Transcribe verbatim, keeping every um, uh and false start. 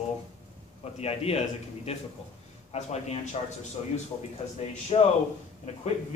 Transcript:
But the idea is it can be difficult. That's why Gantt charts are so useful, because they show in a quick